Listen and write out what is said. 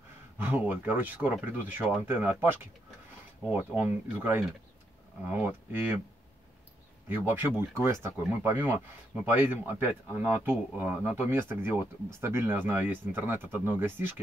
Вот, короче, скоро придут еще антенны от Пашки. Вот, он из Украины. Вот, и вообще будет квест такой. Мы поедем опять на то место, где вот стабильно, я знаю, есть интернет от одной гостишки.